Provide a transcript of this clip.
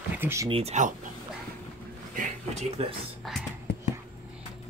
I think she needs help. Here, you take this.